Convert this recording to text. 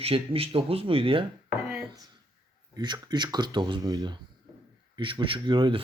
3.79 muydu ya? Evet. 3 3.49 muydu? 3,5 euroydu.